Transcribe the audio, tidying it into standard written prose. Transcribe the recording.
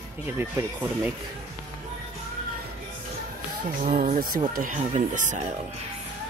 I think it'd be pretty cool to make. So let's see what they have in this aisle.